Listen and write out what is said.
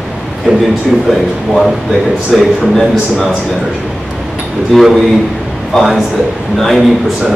Can do two things. One, they can save tremendous amounts of energy. The DOE finds that 90%